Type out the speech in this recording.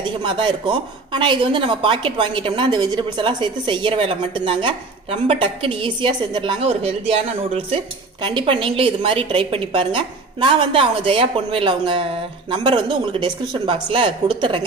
அதிகமாக தான் இருக்கும். ஆனால் இது வந்து நம்ம பாக்கெட் வாங்கிட்டோம்னா அந்த வெஜிடபிள்ஸ் எல்லாம் சேர்த்து செய்கிற வேலை மட்டும்தாங்க. ரொம்ப டக்குன்னு ஈஸியாக செஞ்சிடலாங்க ஒரு ஹெல்த்தியான நூடுல்ஸு. கண்டிப்பாக நீங்களும் இது மாதிரி ட்ரை பண்ணி பாருங்கள். நான் வந்து அவங்க ஜெயா பொன்வேல் அவங்க நம்பர் வந்து உங்களுக்கு டிஸ்கிரிப்ஷன் பாக்ஸில் கொடுத்துட்றேங்க.